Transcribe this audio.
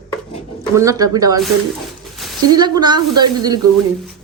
আমার নাটটা পিঠা বানাতে চিনি লাগবো না, হুদাই দিলি করবো নি।